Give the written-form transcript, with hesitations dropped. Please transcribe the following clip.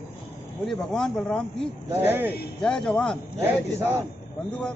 बोलिए भगवान बलराम की जय, जय जवान जय किसान। बंधुवर।